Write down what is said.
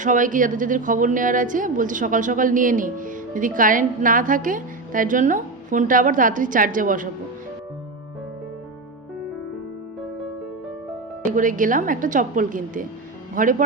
সবাইকে যাদের যাদের খবর নেওয়ার আছে বলছে সকাল সকাল নিয়ে নিই, যদি কারেন্ট না থাকে তার জন্য ফোনটা আবার তাড়াতাড়ি চার্জে বসাবো। করে গেলাম একটা চপ্পল কিনতে। ঘরে।